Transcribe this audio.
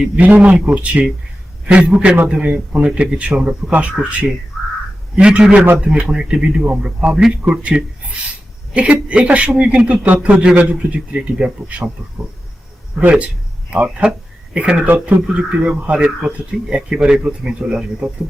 বিনিময় করছি, ফেসবুকের মাধ্যমে কোনো একটা কিছু আমরা প্রকাশ করছি, ইউটিউবের মাধ্যমে কোনো একটা ভিডিও আমরা পাবলিশ করছি। এটার সঙ্গে কিন্তু তথ্য যোগাযোগ প্রযুক্তির একটি ব্যাপক সম্পর্ক রয়েছে। অর্থাৎ এখানে তথ্য প্রযুক্তি ব্যবহারের কথাটি একেবারে প্রথমে চলে আসবে। তথ্য।